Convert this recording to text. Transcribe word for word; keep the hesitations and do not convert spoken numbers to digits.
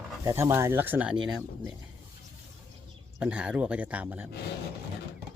แต่ถ้ามาลักษณะนี้นะครับเนี่ย ปัญหารั่วก็จะตามมาแล้วเนี่ย